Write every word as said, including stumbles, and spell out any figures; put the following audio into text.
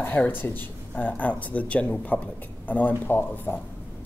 Heritage uh, out to the general public, and I'm part of that.